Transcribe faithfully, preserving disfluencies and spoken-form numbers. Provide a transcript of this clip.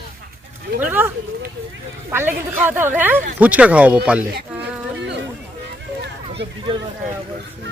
বলবো, পারলে কিন্তু খাওয়াতে হবে, হ্যাঁ। ফুচকা খাওয়াবো পারলে।